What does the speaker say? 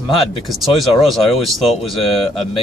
Mad, because Toys R Us I always thought was a